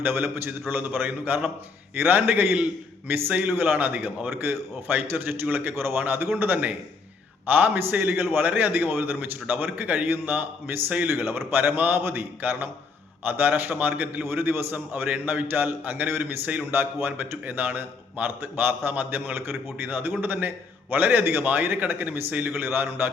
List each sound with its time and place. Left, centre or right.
0.0 s a man's voice: right
11.1 s a man's voice: right
14.3 s a man's voice: right
22.5 s a man's voice: right